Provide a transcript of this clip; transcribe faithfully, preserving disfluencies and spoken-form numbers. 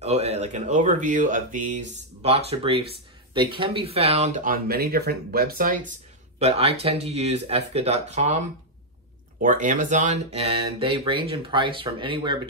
Oh, like an overview of these boxer briefs. They can be found on many different websites, but I tend to use Ethika dot com or Amazon, and they range in price from anywhere between